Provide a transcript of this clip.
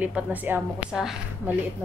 Lipat na si amo ko sa maliit na.